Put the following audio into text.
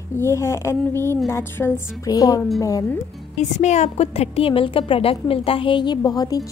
ये है NV natural spray for men. इसमें आपको 30 ml का प्रोडक्ट मिलता है। ये बहुत ही